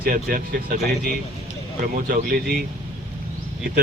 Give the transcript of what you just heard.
अध्यक्ष सगळेजी, प्रमोद चौगलेजी, इतर.